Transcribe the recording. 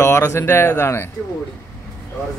ടോറസിന്റെ ഇതാണ്.